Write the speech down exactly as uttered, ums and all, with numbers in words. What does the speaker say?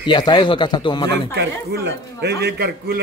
Y hasta eso, acá está tu mamá también. Calcula, es bien calcula.